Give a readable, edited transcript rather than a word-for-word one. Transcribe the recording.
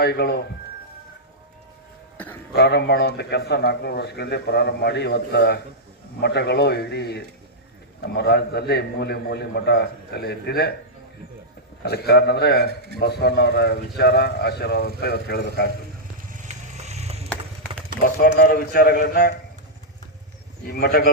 ಗಳು ಪ್ರಾರಂಭ ಮಾಡುವಂಥ ಕೆಲಸ 400 ವರ್ಷಗಳಿಂದ ಪ್ರಾರಂಭ ಮಾಡಿ ಇವತ್ತು ಮಠಗಳು ಇಡೀ ನಮ್ಮ ರಾಜ್ಯದಲ್ಲಿ ಮೂಲೆ ಮೂಲೆ ಮಠ ತಲೆ ಎತ್ತಿದೆ. ಅದಕ್ಕೆ ಕಾರಣ ಅಂದರೆ ಬಸವಣ್ಣವರ ವಿಚಾರ, ಆಶೀರ್ವಾದ ಅಂತ ಇವತ್ತು ಹೇಳಬೇಕಾಗ್ತದೆ. ಬಸವಣ್ಣವರ ವಿಚಾರಗಳನ್ನ ಈ ಮಠಗಳು.